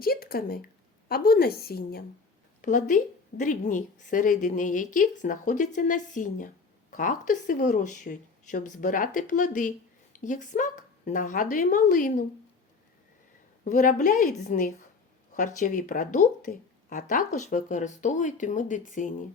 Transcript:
Дітками або насінням. Плоди дрібні, всередині яких знаходяться насіння. Кактуси вирощують, щоб збирати плоди. Їх смак нагадує малину. Виробляють з них харчові продукти, а також використовують у медицині.